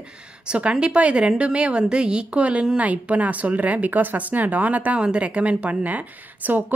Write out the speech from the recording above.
So கண்டிப்பாக இது ரெண்டுமே வந்து ஈக்குவலுன்னு நான் இப்போ சொல்கிறேன். Because first நான் டானை தான் வந்து ரெக்கமெண்ட் பண்ணேன். ஸோ.